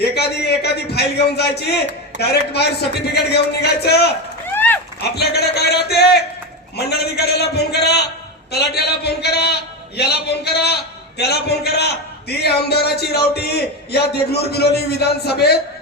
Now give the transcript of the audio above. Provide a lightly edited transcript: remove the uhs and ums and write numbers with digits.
एखादी एखादी फाईल घेऊन जायची, डायरेक्ट बाहेर सर्टिफिकेट घेऊन निघायचं. आपल्याकडे काय राहते? मंडळ अधिकाऱ्याला फोन करा, तलाट्याला फोन करा, याला फोन करा, त्याला फोन करा. ती आमदाराची रावटी या देगलूर बिलोली विधानसभेत.